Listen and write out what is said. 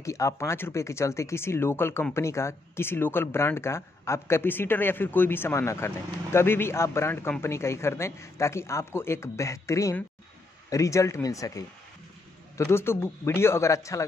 कि आप 5 रुपये के चलते किसी लोकल कंपनी का, किसी लोकल ब्रांड का आप कैपेसिटर या फिर कोई भी सामान ना खरीदें। कभी भी आप ब्रांड कंपनी का ही खरीदें ताकि आपको एक बेहतरीन रिजल्ट मिल सके। तो दोस्तों वीडियो अगर अच्छा लगा।